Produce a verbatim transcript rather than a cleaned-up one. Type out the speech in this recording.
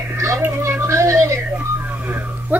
What?